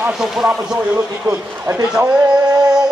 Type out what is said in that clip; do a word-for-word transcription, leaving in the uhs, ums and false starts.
Van Amazonië looking good. Het is oh.